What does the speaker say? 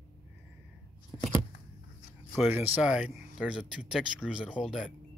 Put it inside. There's a two Tek screws that hold that.